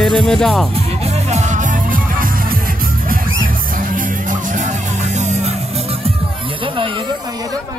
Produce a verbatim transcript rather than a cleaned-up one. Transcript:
Jedeme dál. Jedeme dál. Jedeme, jedeme, jedeme.